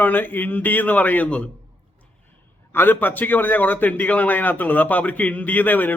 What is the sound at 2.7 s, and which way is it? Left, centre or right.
A man's voice, left.